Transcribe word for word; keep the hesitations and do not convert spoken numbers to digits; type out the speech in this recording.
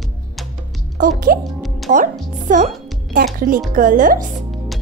Okay, or some acrylic colors.